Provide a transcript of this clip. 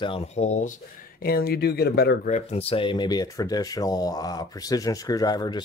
down holes. And you do get a better grip than, say, maybe a traditional precision screwdriver, just